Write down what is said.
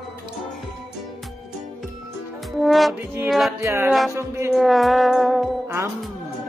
Oh, dijilat ya, langsung di.